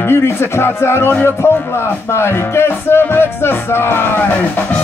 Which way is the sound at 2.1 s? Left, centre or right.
Left.